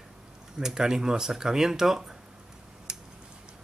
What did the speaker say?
Mecanismo de acercamiento.